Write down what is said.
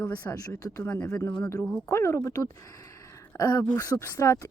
Висаджую. Тут у мене видно воно другого кольору, бо тут був субстрат.